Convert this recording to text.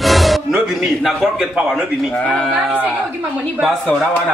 No be me. Na God get power, no be me. Ah, say you go give my money back. Pastor, that one.